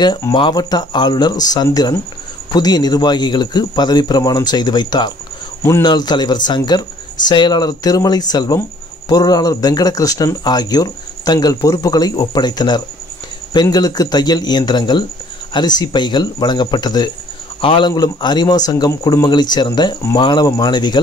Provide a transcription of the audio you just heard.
மாவட்ட ஆளுநர் சந்திரன் புதிய நிர்வாகிகளுக்கு பதவி பிரமாணம் செய்து வைத்தார். முன்னாள் தலைவர் சங்கர், செயலாளர் திருமலை செல்வம், பொருளாளர் வெங்கடகிருஷ்ணன் ஆகியோர் தங்கள் பொறுப்புகளை ஒப்படைத்தனர். பெண்களுக்கு தையல் இயந்திரங்கள், அரிசி பைகள் வழங்கப்பட்டது. ஆலங்குளம் அரிமா சங்கம் குடும்பங்களைச் சேர்ந்த மாணவ மாணவிகள்.